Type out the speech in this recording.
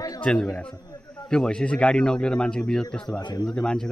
Change गरेको छ। त्यो भइसकेपछि गाडी नउक्लेर मान्छेको बिजोग त्यस्तो भएको छ। हेर्नु त्यो मान्छेको।